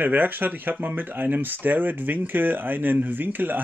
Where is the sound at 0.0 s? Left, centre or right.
Right.